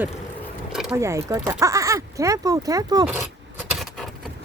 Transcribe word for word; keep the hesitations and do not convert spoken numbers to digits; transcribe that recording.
ด พ่อใหญ่ก็จะอ่ะอ่ะอ่ะ careful, careful.